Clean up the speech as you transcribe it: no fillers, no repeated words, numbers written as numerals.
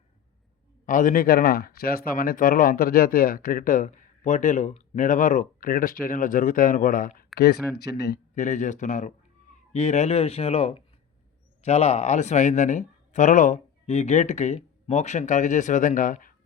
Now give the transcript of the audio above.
ఆధునీకరణ చేస్తామని, త్వరలో అంతర్జాతీయ క్రికెట్ పోటీలు నిడమర్రు క్రికెట్ స్టేడియంలో జరుగుతాయని కూడా కేశినేని చిన్ని తెలియజేస్తున్నారు. ఈ రైల్వే విషయంలో చాలా ఆలస్యం అయిందని, త్వరలో ఈ గేటుకి మోక్షం కలగజేసే విధంగా.